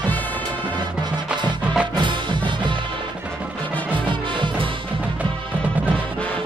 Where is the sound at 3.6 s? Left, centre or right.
Left.